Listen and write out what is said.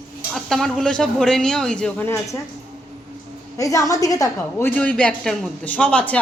আত্মামারগুলো সব ভরে নিয়ে ওই যে ওখানে আছে, এই যে আমার দিকে তাকাও, ওই যে ওই ব্যাগটার মধ্যে সব আছে।